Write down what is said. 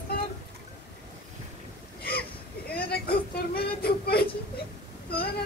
Y de recostarme de tu cuello toda la